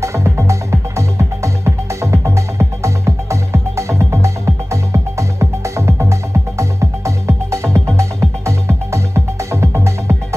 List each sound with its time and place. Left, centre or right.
0.0 s music: right